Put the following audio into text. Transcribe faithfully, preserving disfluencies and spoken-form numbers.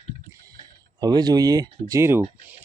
હવે જોઈએ જીરું.